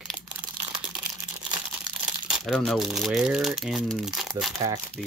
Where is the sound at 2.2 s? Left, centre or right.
Centre.